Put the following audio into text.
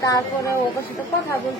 তারপরে ওর সাথে কথা বলতে।